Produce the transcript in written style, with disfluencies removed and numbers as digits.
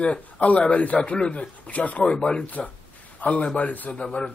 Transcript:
Аллай больница тюл эди, участковый больница. Аллай больница да бар эди.